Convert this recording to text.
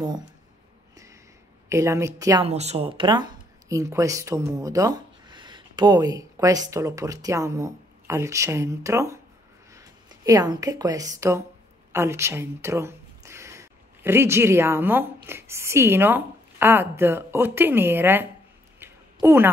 E la mettiamo sopra in questo modo, poi questo lo portiamo al centro e anche questo al centro. Rigiriamo sino ad ottenere una.